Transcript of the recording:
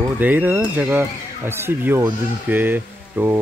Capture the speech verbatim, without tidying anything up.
내일은 제가 십이 호 온중교회 또.